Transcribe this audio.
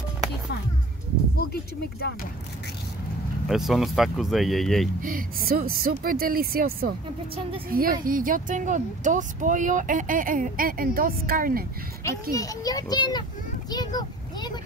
Okay, fine. We'll get to McDonald's. Esos son los tacos de Yeyey. Super delicioso. Y yo tengo dos pollo en dos carnes. Aquí. Yo tengo.